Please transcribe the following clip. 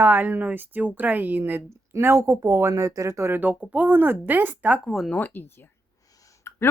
Реальності України, неокупованої території до окупованої, десь так воно і є.